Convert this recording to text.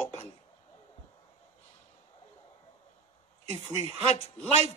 Properly. If we had live